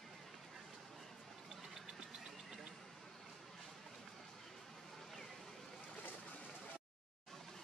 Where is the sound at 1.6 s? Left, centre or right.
Centre.